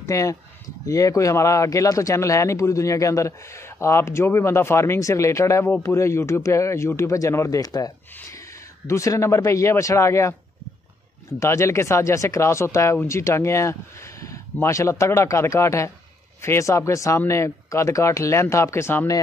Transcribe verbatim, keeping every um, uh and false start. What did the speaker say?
हैं। ये कोई हमारा अकेला तो चैनल है नहीं पूरी दुनिया के अंदर। आप जो भी बंदा फार्मिंग से रिलेटेड है वो पूरे यूट्यूब पे यूट्यूब पे जानवर देखता है। दूसरे नंबर पे ये बछड़ा आ गया, दाजल के साथ जैसे क्रॉस होता है, ऊंची टांगे हैं, माशाल्लाह तगड़ा कद काठ है, फेस आपके सामने, कद काठ लेंथ आपके सामने।